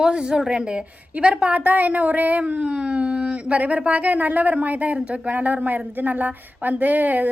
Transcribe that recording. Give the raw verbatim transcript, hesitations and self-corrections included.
யோசிச்சு சொல்கிறேன்டு. இவர் பார்த்தா என்ன ஒரே ம், இவர் இவர் பார்க்க நல்லவர் மாதிரி தான் இருந்துச்சு, ஓகேவா? நல்லவர் மாதிரி இருந்துச்சு. நல்லா வந்து.